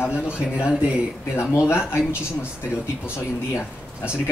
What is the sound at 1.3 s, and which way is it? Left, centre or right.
Speech, left.